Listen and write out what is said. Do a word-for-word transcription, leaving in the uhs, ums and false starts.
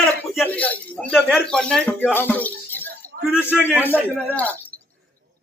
இந்த மாரி பண்ண கிருஷ்ண.